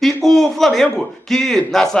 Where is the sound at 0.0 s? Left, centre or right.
Centre.